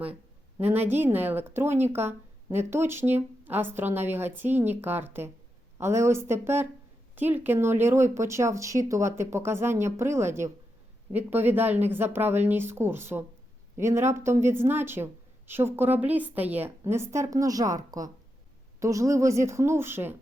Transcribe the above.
Ненадійна електроніка, неточні астронавігаційні карти. Але ось тепер, тільки-но Лірой почав зчитувати показання приладів, відповідальних за правильність курсу, він раптом відзначив, що в кораблі стає нестерпно жарко. Тужливо зітхнувши,